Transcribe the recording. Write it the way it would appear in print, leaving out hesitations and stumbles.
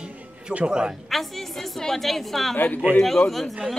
Chokwadi. Asi isisu kwataifamba Right, go in. taiudzwa.